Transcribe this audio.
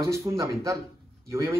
Es fundamental y obviamente.